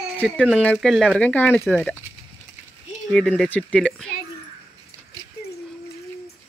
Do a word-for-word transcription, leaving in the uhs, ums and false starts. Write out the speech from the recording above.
ചുറ്റും നിങ്ങൾക്ക് എല്ലാവർക്കും കാണിച്ചു തരാം, വീടിന്റെ ചുറ്റിലും.